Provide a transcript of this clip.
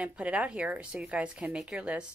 And put it out here so you guys can make your list.